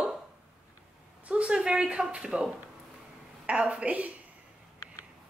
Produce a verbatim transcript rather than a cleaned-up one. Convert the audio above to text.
It's also very comfortable. Alfie.